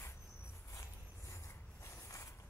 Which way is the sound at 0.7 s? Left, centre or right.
Left.